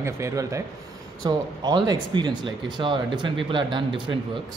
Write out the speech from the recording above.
A farewell type. So all the experience, like you saw, different people have done different works.